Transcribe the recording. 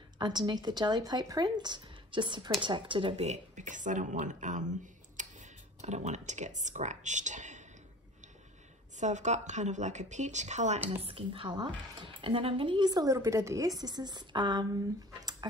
Underneath the Gelli plate print, just to protect it a bit because I don't want it to get scratched. So I've got kind of like a peach color and a skin color. And then I'm going to use a little bit of this. This is, I